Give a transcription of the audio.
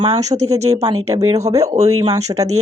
মাংস থেকে যে পানিটা বের হবে ওই মাংসটা দিয়ে।